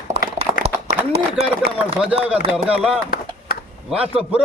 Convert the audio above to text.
అన్ని కార్యక్రమాలు సజావుగా జరగాల. రాష్ట్ర.